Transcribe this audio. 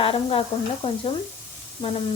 కారం కాకుండా కొంచెం మనం.